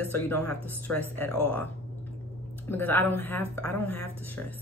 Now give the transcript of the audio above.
So you don't have to stress at all, because I don't have to stress.